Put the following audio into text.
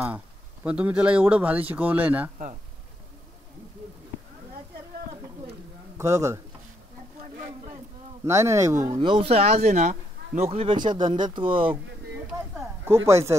हां, पण तुम्ही त्याला एवढं भारी शिकवलंय ना. खरोखर. नाही नाही नाही, व्यवसाय आज आहे ना, नोकरीपेक्षा धंद्यात खूप पैसा आहे.